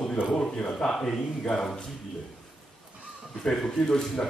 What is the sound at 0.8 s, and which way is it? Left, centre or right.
Speech, centre.